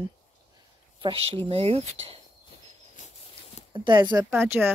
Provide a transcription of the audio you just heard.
Freshly moved. There's a badger